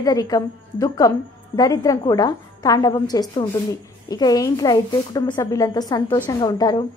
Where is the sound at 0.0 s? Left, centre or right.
Centre.